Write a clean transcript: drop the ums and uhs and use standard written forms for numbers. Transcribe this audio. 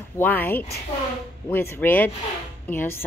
White with red, you know,